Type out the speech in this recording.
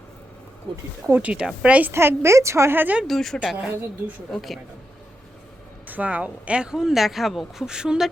কোটিটা। কোটিটা প্রাইস থাকবে 6200 টাকা। 6200 টাকা। ওকে। ম্যাডাম। ওয়াও, এখন দেখাবো খুব সুন্দর।